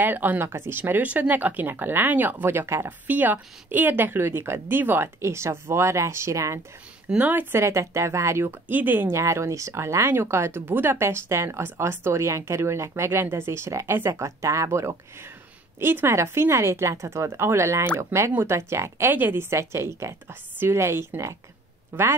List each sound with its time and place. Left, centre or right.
0.0 s speech: right
3.1 s speech: right
7.1 s speech: right
7.5 s speech: right
9.1 s speech: right
15.8 s speech: right
19.5 s speech: right